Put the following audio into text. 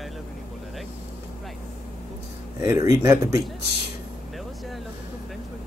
Hey, they're eating at the beach. Never say I love you.